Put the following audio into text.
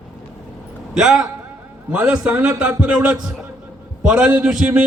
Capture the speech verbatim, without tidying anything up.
त्या माझं सांगण्यात तात्पर्य एवढंच, परवाच्या दिवशी मी.